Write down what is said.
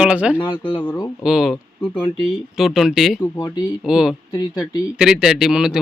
எவ்வளோ சார்? நாலு கலர் வரும். 220. 220. 240. 330. 330, 300.